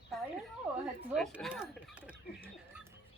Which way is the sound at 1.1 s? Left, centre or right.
Centre.